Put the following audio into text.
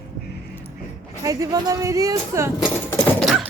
Hadi bana veriyorsun.